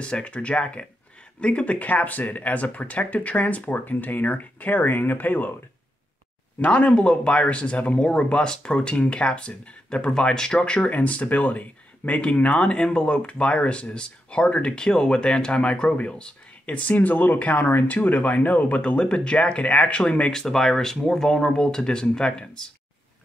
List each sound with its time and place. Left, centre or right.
0.0 s speech: left
6.6 s speech: left
10.9 s speech: left
18.8 s speech: left
20.2 s speech: centre